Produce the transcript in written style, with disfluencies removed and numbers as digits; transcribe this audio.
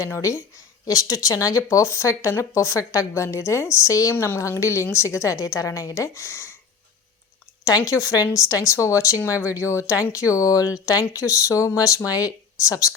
ನೋಡಿ, ಎಷ್ಟು ಚೆನ್ನಾಗಿ ಪರ್ಫೆಕ್ಟ್ ಅಂದರೆ ಪರ್ಫೆಕ್ಟಾಗಿ ಬಂದಿದೆ. ಸೇಮ್ ನಮ್ಗೆ ಅಂಗಡೀಲಿ ಹೆಂಗೆ ಸಿಗುತ್ತೆ ಅದೇ ಥರನೇ ಇದೆ. Thank you friends, thanks for watching my video. Thank you all, thank you so much my subscribe.